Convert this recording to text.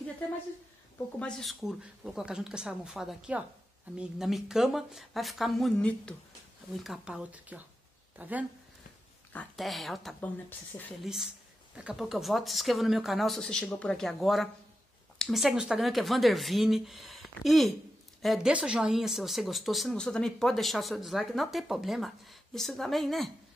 Queria até mais, um pouco mais escuro. Vou colocar junto com essa almofada aqui, ó. Na minha cama, vai ficar bonito. Eu vou encapar outro aqui, ó. Tá vendo? Até real tá bom, né? Pra você ser feliz. Daqui a pouco eu volto. Se inscreva no meu canal se você chegou por aqui agora. Me segue no Instagram, que é Vandervini. E dê seu joinha se você gostou. Se não gostou também, pode deixar o seu dislike. Não tem problema. Isso também, né?